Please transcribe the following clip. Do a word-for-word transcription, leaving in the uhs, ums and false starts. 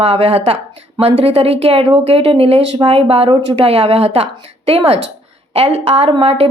આવ્યા હતા. મંત્રી તરીકે એડવોકેટ નિલેશભાઈ બારોટ ચૂંટાઈ આવ્યા હતા. તેમજ એલ આર માટે.